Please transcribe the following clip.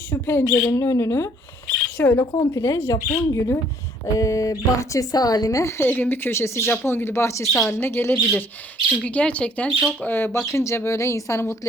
Şu pencerenin önünü şöyle komple Japon gülü bahçesi haline, evin bir köşesi Japon gülü bahçesi haline gelebilir. Çünkü gerçekten çok bakınca böyle insanı mutlu.